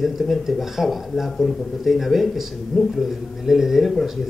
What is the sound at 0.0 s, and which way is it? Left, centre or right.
A man's voice, centre.